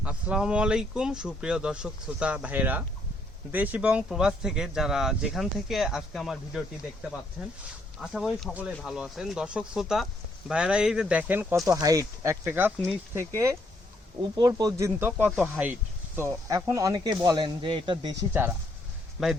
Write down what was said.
আসসালামু আলাইকুম সুপ্রিয় দর্শক শ্রোতা ভাইরা, দেশ এবং প্রবাস থেকে যারা যেখান থেকে আজকে আমার ভিডিওটি দেখতে পাচ্ছেন, আশা করি সকলে ভালো আছেন। দর্শক শ্রোতা ভাইরা, এই যে দেখেন কত হাইট, একটা গাছ নিচ থেকে উপর পর্যন্ত কত হাইট। তো এখন অনেকে বলেন যে এটা দেশি চারা। ভাই।